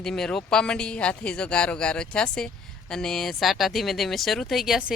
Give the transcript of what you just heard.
ધીમે રોપવા માંડી, હાથે જો ગારો ગારો છાશે અને સાટા ધીમે ધીમે શરૂ થઈ ગયા છે.